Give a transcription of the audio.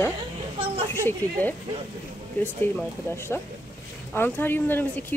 Şu şekilde göstereyim arkadaşlar. Antaryumlarımız 200.